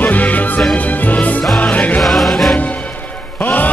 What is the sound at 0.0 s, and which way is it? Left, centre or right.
Music, left.